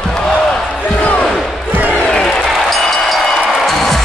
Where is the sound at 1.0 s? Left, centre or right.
Left.